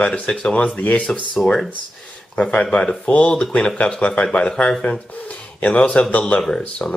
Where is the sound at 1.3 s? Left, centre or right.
Centre.